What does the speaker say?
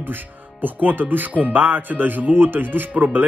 Por conta dos combates, das lutas, dos problemas.